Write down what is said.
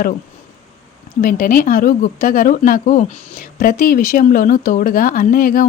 వెంటనే ఆరు, గుప్తా గారు నాకు ప్రతి విషయంలోనూ తోడుగా అన్నయ్యగా.